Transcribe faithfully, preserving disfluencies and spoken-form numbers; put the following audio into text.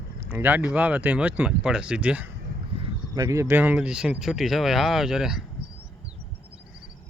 ગાડી વાવે તો એમ વચમાં જ પડે સીધી. બાકી ભેહું બધી છૂટી છે ભાઈ. હા, જરે.